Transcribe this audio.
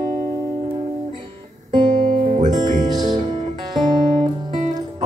With peace.